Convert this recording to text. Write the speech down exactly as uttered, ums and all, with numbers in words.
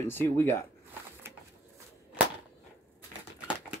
And see what we got.